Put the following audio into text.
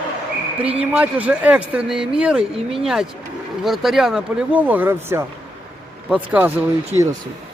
Принимать уже экстренные меры и менять вратаря на полевого гравця, подсказываю Тирасу.